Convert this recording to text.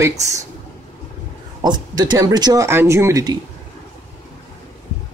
Of the temperature and humidity.